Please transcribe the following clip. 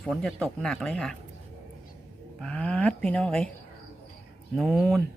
ฝนจะตกหนักเลยค่ะ ปาดพี่น้องเอ้ย นูน